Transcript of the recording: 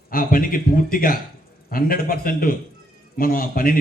ఆ పనికి పూర్తిగా 100% మనం ఆ పనిని.